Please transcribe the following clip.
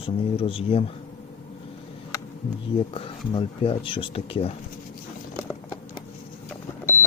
Розумію, роз'єм ЄК 05, щось таке.